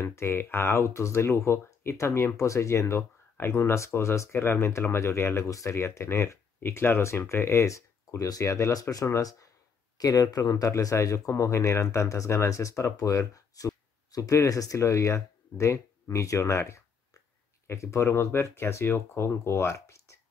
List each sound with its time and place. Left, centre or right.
0.0 s speech: left